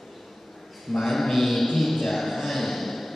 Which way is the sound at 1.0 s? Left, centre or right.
Centre.